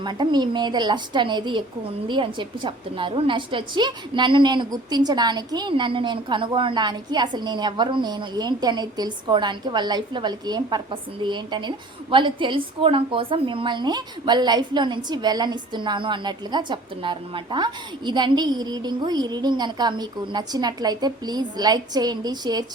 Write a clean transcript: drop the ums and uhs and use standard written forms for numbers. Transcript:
అనమాట. మీ మీద లస్ట్ అనేది ఎక్కువ ఉంది అని చెప్పి చెప్తున్నారు. నెక్స్ట్ వచ్చి నన్ను నేను గుర్తించడానికి, నన్ను నేను కనుగొనడానికి, అసలు నేను ఎవరు, నేను ఏంటి అనేది తెలుసుకోవడానికి, వాళ్ళ లైఫ్లో వాళ్ళకి ఏం పర్పస్ ఉంది ఏంటి అనేది వాళ్ళు తెలుసుకోవడం కోసం మిమ్మల్ని వాళ్ళ లైఫ్లో నుంచి వెళ్ళనిస్తున్నాను అన్నట్లుగా చెప్తున్నారు అనమాట. ఇదండి ఈ రీడింగు. ఈ రీడింగ్ కనుక మీకు నచ్చినట్లయితే ప్లీజ్ లైక్ చేయండి, షేర్.